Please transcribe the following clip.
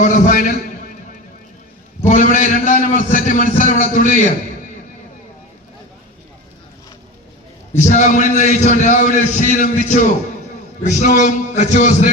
Quarter final ഇപ്പോൾ ഇവിടെ രണ്ടാം നമ്പർ സെറ്റ് മത്സരം ഇവിടെ തുടരുകയാണ്. വിശാഖ മുന്നിൽ നയിച്ചുകൊണ്ട് രാഹുൽ, ഷീലും വിച്ചു, വിഷ്ണുവും അച്ചു.